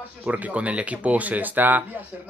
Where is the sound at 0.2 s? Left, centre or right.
Right.